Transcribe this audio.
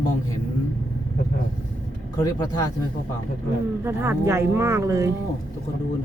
มองเห็น พระธาตุ เขาเรียกพระธาตุใช่ไหมพ่อเปา พระธาตุ พระธาตุใหญ่มากเลย โอ้ทุกคนดู.